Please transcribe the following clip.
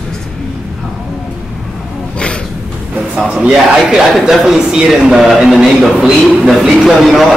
Just to be our own bars. That's awesome. Yeah, I could definitely see it in the name, the Flea Club. You know,